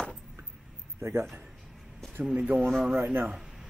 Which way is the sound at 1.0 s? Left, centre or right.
Right.